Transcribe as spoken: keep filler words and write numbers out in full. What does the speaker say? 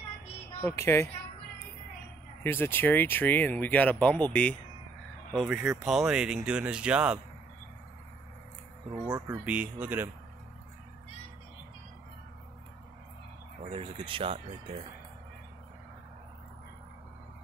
Okay. Here's a cherry tree, and we got a bumblebee over here pollinating, doing his job. Little worker bee, look at him. Oh, there's a good shot right there.